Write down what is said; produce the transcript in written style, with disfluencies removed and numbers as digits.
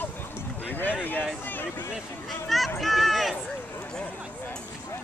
Be ready, guys. Ready position. Heads up, guys!